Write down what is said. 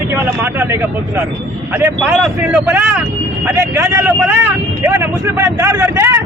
వాళ్ళు మాట్లాడలేకపోతున్నారు. అదే పాలస్తీన్ లోపల, అదే గాజా లోపల ఏమైనా ముస్లిం పైన దాడి జరిగితే.